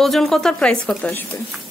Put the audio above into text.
ওজন কত আর প্রাইস কত আসবে?